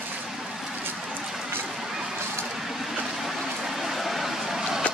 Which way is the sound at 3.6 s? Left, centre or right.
Centre.